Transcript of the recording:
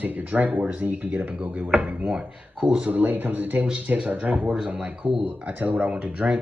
Take your drink orders, then you can get up and go get whatever you want. Cool. So the lady comes to the table, she takes our drink orders. I'm like, cool. I tell her what I want to drink.